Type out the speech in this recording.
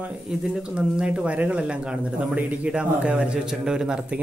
ഇതിന് നന്നായിട്ട് വരകളെല്ലാം കാണുന്നുണ്ട്. നമ്മുടെ ഇടുക്കി ഡാമൊക്കെ വരച്ചു വെച്ചിട്ടുണ്ട് ഒരു നർത്തകി.